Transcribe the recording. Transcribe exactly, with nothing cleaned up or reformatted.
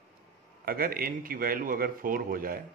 अगर n की value अगर फोर हो जाए।